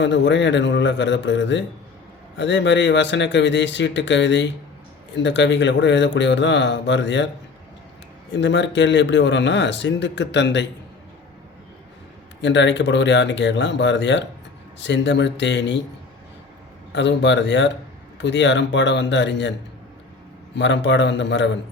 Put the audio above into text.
வந்து உரைநடை நூல்களாக கருதப்படுகிறது. அதே மாதிரி வசன கவிதை, சீட்டு கவிதை, இந்த கவிகளை கூட எழுதக்கூடியவர் தான் பாரதியார். இந்த மாதிரி கேள்வி எப்படி வரும்னா, சிந்துக்கு தந்தை என்று அழைக்கப்படுவர் யாருன்னு கேட்கலாம். பாரதியார். செந்தமிழ் தேனி, அதுவும் பாரதியார். புதிய அறம் பாட வந்த அறிஞன், மரம் பாட வந்த மறவன்.